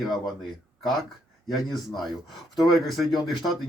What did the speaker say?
Как? Я не знаю. В то время как Соединенные Штаты.